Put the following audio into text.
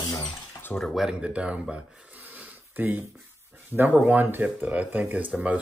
I'm sort of wetting the dome, but the number one tip that I think is the most